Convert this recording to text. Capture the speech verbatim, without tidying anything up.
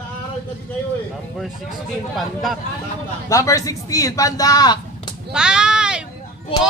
Number sixteen, Pandak. Number sixteen, Pandak. Five! Four.